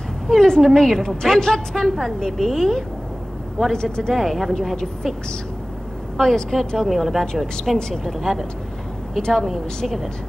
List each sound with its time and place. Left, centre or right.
0.3 s a woman's voice: centre
3.7 s speech: centre
4.1 s speech: centre
6.1 s a woman's voice: centre
6.9 s a woman's voice: centre